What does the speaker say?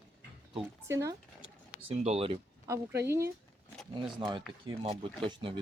Тут. Ціна? 7 доларів. А в Україні? Не знаю, такі, мабуть, точно від.